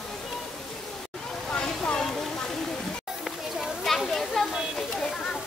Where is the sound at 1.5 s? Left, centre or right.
Left.